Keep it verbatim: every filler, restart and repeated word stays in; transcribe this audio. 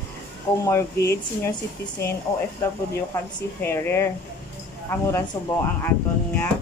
Comorbid, senior citizen, O F W, kag seafarer. Amo ran subong ang aton nga.